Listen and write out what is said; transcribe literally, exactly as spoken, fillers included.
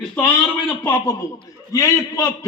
విస్తారమైన పాపము ఏ ఎక్కువ.